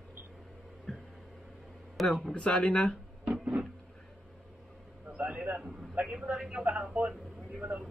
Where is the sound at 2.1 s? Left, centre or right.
Centre.